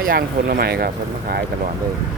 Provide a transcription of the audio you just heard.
ยางผลไม้ครับเพิ่นมาขายตลอดเลย